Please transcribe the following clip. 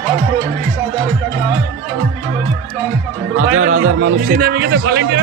হাজার হাজার মানুষের।